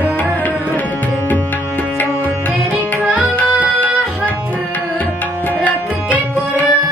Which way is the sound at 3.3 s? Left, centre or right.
Centre.